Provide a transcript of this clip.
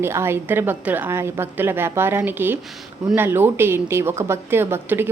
ఆ ఇద్దరు భక్తుల వ్యాపారానికి ఉన్న లోటు ఏంటి? ఒక భక్తుడికి.